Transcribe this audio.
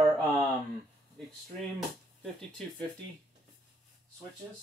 Extreme 5250 switches.